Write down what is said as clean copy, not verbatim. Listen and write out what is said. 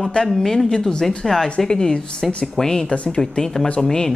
Até menos de R$ 200, cerca de 150, 180 mais ou menos.